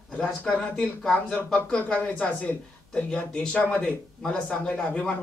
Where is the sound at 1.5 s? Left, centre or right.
Left.